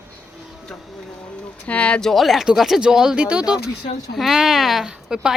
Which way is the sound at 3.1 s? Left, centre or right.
Right.